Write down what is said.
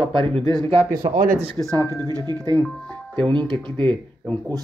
Aparelho desligar, pessoal, olha a descrição aqui do vídeo aqui que tem um link aqui de um curso.